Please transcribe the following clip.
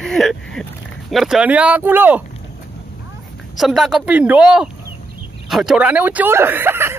Ngerjani aku loh. Sentak kepindo. Corane ucul.